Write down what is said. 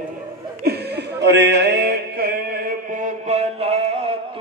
अरे ऐ करबो बला।